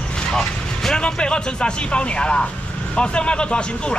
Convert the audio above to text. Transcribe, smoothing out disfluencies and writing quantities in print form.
吼，你咱讲8，我剩三四包尔啦，哦，算莫阁拖伤久啦。